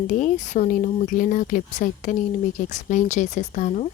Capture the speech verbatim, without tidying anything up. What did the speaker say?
So నేను మిగిలిన clips అయితే నేను మీకు ఎక్స్ప్లెయిన్ చేసేస్తాను.